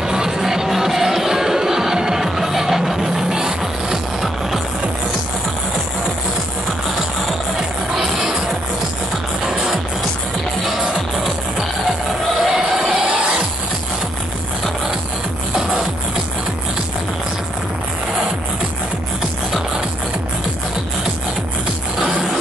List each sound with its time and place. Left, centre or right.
0.0 s music: centre
7.9 s music: centre
12.4 s music: centre